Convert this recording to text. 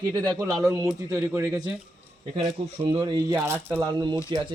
কেটে দেখো লালন মূর্তি তৈরি করে রেখেছে এখানে, খুব সুন্দর। এই যে আর একটা লালন মূর্তি আছে।